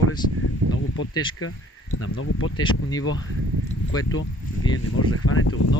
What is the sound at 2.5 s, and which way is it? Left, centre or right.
Speech, centre.